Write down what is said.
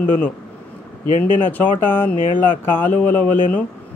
ఎండిన చోట నీళ్ల కాలువల వలెను.